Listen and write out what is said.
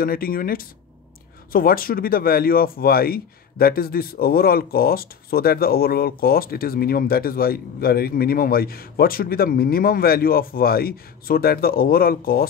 Generating units. So what should be the value of y, that is this overall cost, so that the overall cost, it is minimum, that is why we are writing minimum y. What should be the minimum value of y so that the overall cost